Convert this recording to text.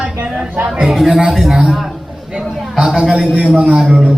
Titingnan natin ha. Tatanggalin ko yung mga lolo.